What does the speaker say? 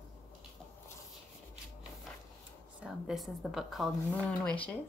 So this is the book called Moon Wishes.